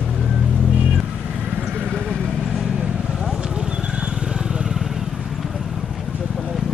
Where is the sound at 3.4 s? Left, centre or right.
Right.